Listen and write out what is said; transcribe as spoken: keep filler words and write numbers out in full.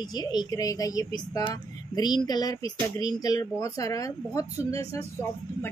लीजिए, एक रहेगा ये पिस्ता ग्रीन कलर, पिस्ता ग्रीन कलर बहुत सारा, बहुत सुंदर सा सॉफ्ट।